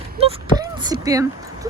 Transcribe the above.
Ну, в принципі, тут.